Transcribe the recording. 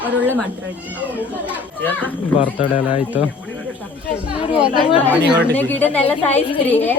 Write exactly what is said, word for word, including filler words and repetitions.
ಅವ್ರು ಒಳ್ಳೆ ಮಾಡ್ತಾರೆ ಅಡ್ಗೆ. ಬರ್ತಡೆ ಎಲ್ಲ ಆಯ್ತು. ಗಿಡನೆಲ್ಲ ಸಾಯಿಸ್ತ್ರಿ.